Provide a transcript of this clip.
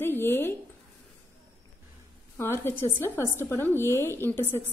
ஏ ஆர்ஹெச்எஸ்ல first படம் A intersection.